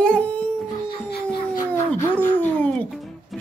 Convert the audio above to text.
Doruk.